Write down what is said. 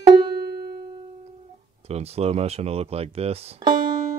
So in slow motion, it'll look like this.